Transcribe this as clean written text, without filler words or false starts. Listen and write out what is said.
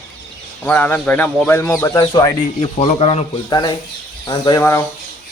અમારા આનંદભાઈના મોબાઈલમાં બતાવીશું આઈડી, એ ફોલો કરવાનું ભૂલતા નહીં. આનંદભાઈ અમારા.